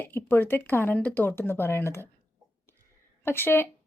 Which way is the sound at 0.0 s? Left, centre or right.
Left.